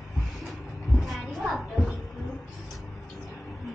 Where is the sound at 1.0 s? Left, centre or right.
Centre.